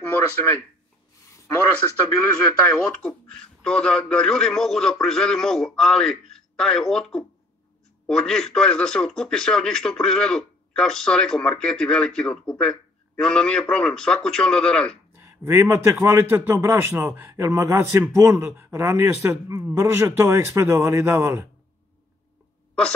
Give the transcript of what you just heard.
Mora se menja. Mora se stabilizuje taj otkup, to da ljudi mogu da proizvedu mogu, ali taj otkup od njih, to jest da se otkupi sve od njih što proizvedu, kao što sam rekao, marketi veliki da otkupe i onda nije problem, svako će onda da radi. Vi imate kvalitetno brašno, jer magacin pun, ranije ste brže to ekspedovali i davali. Pa.